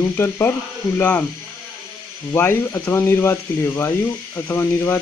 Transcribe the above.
Newton पर coulomb. वायु अथवा निर्वात के लिए, वायु अथवा निर्वात।